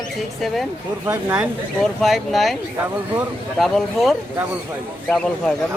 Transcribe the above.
67 459 459 44 44 55। 55।